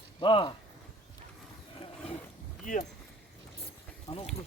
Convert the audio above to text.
Ба. Є. А ну.